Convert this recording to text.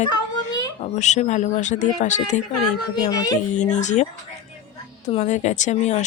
অবশ্যই ভালোবাসা দিয়ে পাশে থেকো আর এইভাবে আমাকে এগিয়ে নিয়ে যেও। তোমাদের কাছে আমি।